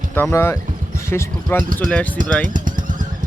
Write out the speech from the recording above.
তো আমরা শেষ প্রান্তে চলে আসছি প্রায়।